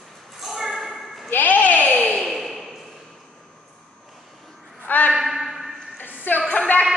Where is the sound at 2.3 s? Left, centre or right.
Centre.